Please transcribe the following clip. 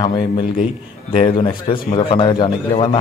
हमें मिल गई देहरादून एक्सप्रेस मुजफ्फरनगर जाने के लिए, वरना।